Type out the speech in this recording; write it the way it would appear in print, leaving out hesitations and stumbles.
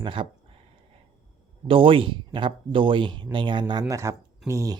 นะครับ โดยในงานนั้นนะครับมี